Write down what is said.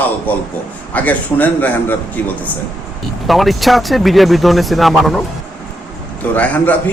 গল্প। আগে শুনেন রায়হান রাফি কি বলতেছে। তো আমার ইচ্ছা আছে বিডিআর বিদ্রোহ নিয়ে সিনেমা বানানোর। তো রায়হান রাফি।